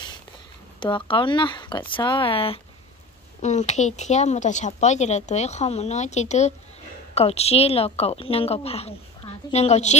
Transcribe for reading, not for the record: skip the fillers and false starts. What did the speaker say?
Tua có nó có sao à khi thia một tờ chả bao giờ là tuổi không mà nó chỉ từ cầu chi là cầu nâng cầu phá nâng cầu chi.